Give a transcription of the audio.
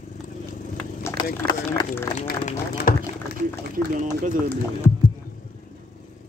Thank you very much. Simple, no, no, no. Ɔtwe dɔ no ɔnkasa bebree.